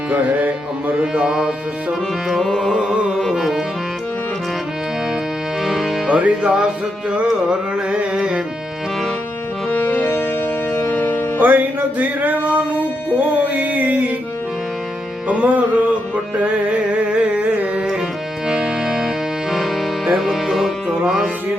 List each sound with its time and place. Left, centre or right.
0.1 s music: right
1.1 s music: centre
2.4 s carnatic music: centre
5.6 s music: centre
6.1 s music: right
8.1 s music: right
9.6 s music: left
10.0 s music: left
10.8 s music: left
11.3 s music: right
15.3 s music: right
16.4 s carnatic music: right
18.4 s music: centre
21.0 s music: centre